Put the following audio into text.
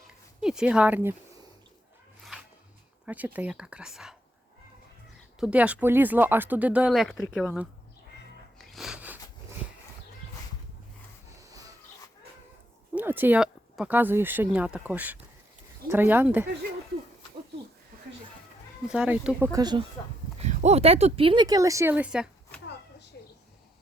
І ці гарні. Бачите, яка краса. Туди аж полізло, аж туди до електрики воно. Ну, ці я показую щодня також. Троянди. Покажи оту, оту, покажи. Зараз і ту покажу. О, в тебе тут півники лишилися. Так, лишилися.